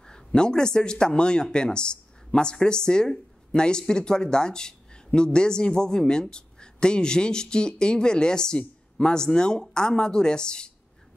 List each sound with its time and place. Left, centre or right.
0.0 s speech: centre